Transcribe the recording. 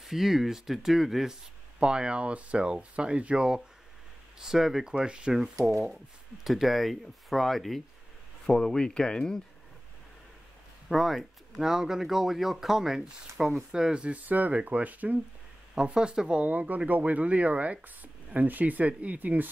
Refuse to do this by ourselves? That is your survey question for today, Friday, for the weekend. Right, now I'm going to go with your comments from Thursday's survey question. And first of all, I'm going to go with Leah X, and she said eating